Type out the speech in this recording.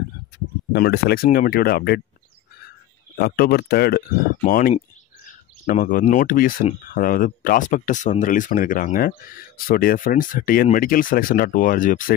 நம்மளுடைய selection கமிட்டியோட update October 3 morning நமக்கு வந்து நோட்டிஃபிகேஷன், அதாவது ப்ராஸ்பெக்டஸ் வந்து ரிலீஸ் பண்ணியிருக்கிறாங்க. So dear friends, tnmedicalselection.org website.